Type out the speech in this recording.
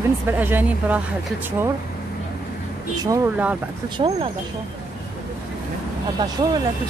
بالنسبة للاجانب راه 3 شهور، 3 شهور ولا 4، 3 شهور ولا 4 شهور، 4 شهور ولا 3.